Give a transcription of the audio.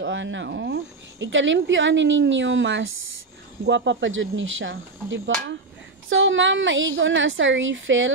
Ana oh. Ikalimpyo ani ninyo, mas gwapa pa jud ni siya, di ba? So ma'am, maigo na sa refill.